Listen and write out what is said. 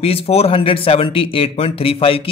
478.35 की।